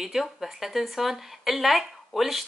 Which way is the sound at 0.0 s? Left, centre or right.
Centre.